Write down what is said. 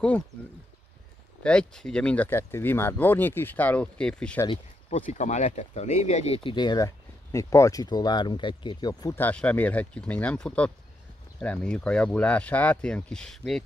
Egy, ugye mind a kettő Vimár Dvornyik istálót képviseli. Pocika már letette a névjegyét idénre, még Palcsitól várunk egy-két jobb futást, remélhetjük, még nem futott. Reméljük a javulását, ilyen kis.